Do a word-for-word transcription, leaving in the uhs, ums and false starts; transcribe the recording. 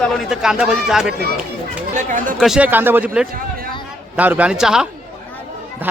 आलो आणि इथं कांदा भजी चहा भेटली. कशी आहे कांदा भजी प्लेट? दहा रुपये. आणि चहा? दहा.